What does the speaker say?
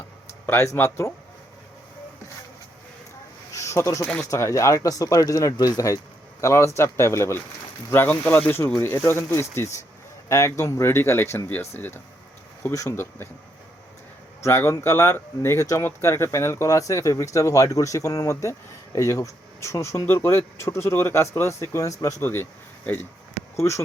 Price মাত্র 1750 টাকা। এই যে আরেকটা সুপার ডিজাইনের ড্রেস দেখাই, কালার আছে চারটা available. Dragon colour দিয়ে শুরু করি, এটাও কিন্তু স্টিচ, একদম রেডি কালেকশন দিয়ে আছে, যেটা খুবই সুন্দর। দেখেন ড্রাগন কালার, নেকে চমৎকার একটা প্যানেল করা আছে, ফেব্রিক্সটা হবে হোয়াইট গোল্ড শিফনের মধ্যে। এই যে খুব সুন্দর করে ছোট ছোট করে কাজ করা আছে সিকোয়েন্স প্লাস সুতো দিয়ে, এই যে খুবই সুন্দর।